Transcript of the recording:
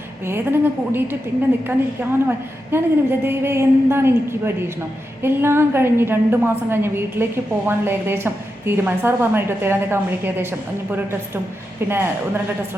വേദന അങ്ങ് കൂടിയിട്ട് പിന്നെ നിൽക്കാനിരിക്കാനും ഞാനിങ്ങനെ വിചാരിച്ചു, ദൈവമേ എന്താണ് എനിക്ക് പരീക്ഷണം. എല്ലാം കഴിഞ്ഞ് 2 മാസം കഴിഞ്ഞ് വീട്ടിലേക്ക് പോകാനുള്ള ഏകദേശം തീരുമാനം. സാറ് പറഞ്ഞു 27-ാം തീയതി ആകുമ്പോഴേക്ക് ഏകദേശം ഇനിയിപ്പോൾ ഒരു ടെസ്റ്റും പിന്നെ 1-2 ടെസ്റ്റും.